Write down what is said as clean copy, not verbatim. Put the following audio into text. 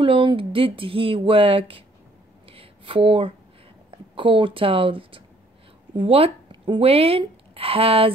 Long did he work for Courtauld? When has